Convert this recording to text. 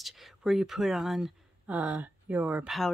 Where you put on your powder.